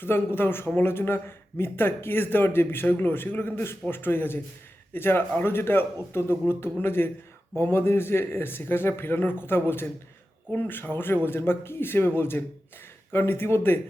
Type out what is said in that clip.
সুতরাং কোথাও সমালোচনা, মিথ্যা কেস দেওয়ার যে বিষয়গুলো, সেগুলো কিন্তু স্পষ্ট হয়ে গেছে। এছাড়া আরও যেটা অত্যন্ত গুরুত্বপূর্ণ যে মোহাম্মদ ইউনূস যে শেখ হাসিনা ফেরানোর কথা বলছেন, কোন সাহসে বলছেন বা কী হিসেবে বলছেন? কারণ ইতিমধ্যে